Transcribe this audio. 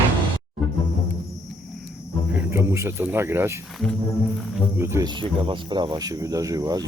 Chwilkę muszę to nagrać, bo tu jest ciekawa sprawa się wydarzyła.